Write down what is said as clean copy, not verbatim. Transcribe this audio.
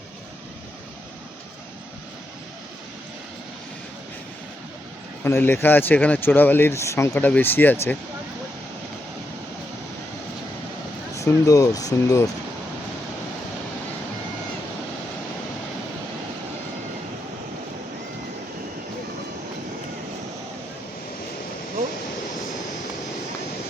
ওখানে লেখা আছে এখানে চোরাবালির সংখ্যাটা বেশি আছে। সুন্দর সুন্দর।